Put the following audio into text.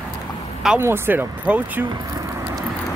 I won't say to approach you.